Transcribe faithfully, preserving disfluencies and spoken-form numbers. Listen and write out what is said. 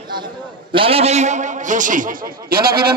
लालाभाई जोशी यांना विनंती.